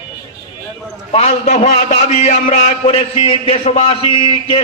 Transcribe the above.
5 দফা দাবি আমরা করেছি দেশবাসীকে।